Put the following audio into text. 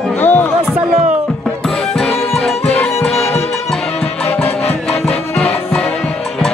¡Gózalo!